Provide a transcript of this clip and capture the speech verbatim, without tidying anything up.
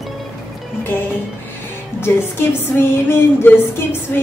Okay. Just keep swimming, just keep swimming.